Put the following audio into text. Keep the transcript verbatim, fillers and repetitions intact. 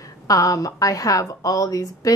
Um, I have all these bins.